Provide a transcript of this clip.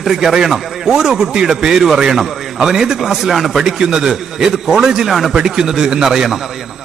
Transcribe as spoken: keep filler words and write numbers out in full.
അറിയണം. ഓരോ കുട്ടിയുടെ പേരും അറിയണം. അവൻ ഏത് ക്ലാസ്സിലാണ് പഠിക്കുന്നത്, ഏത് കോളേജിലാണ് പഠിക്കുന്നത് എന്നറിയണം.